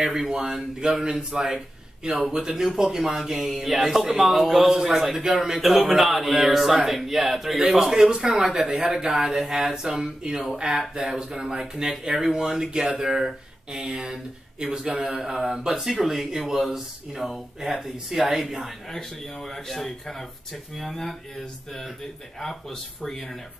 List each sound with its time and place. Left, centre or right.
0.0 s a man's voice: centre
17.9 s speech: centre
18.3 s a man's voice: centre
18.9 s speech: centre